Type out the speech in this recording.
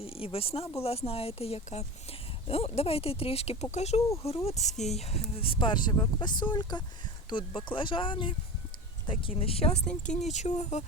І весна була, знаєте, яка. Ну, давайте трішки покажу город свій. Спаржева квасолька, тут баклажани, такі нещасненькі, нічого.